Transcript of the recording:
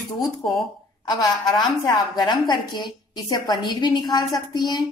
दूध को अब आराम से आप गर्म करके इसे पनीर भी निकाल सकती हैं।